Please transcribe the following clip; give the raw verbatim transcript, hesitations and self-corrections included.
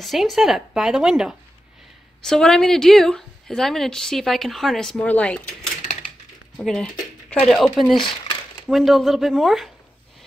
Same setup by the window. So what I'm gonna do is I'm gonna see if I can harness more light. We're gonna try to open this window a little bit more.